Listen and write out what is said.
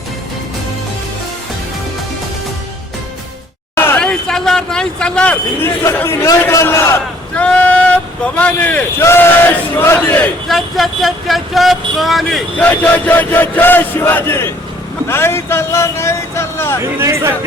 नाही चालणार, नाही चालणार. हिंदी सक्ती नाही चालणार. जय भवानी, जय शिवाजी. जय जय जय जय जय भवानी. जय जय जय जय जय शिवाजी. नाही चालणार, नाही चालणार. हिंदी सक्ती.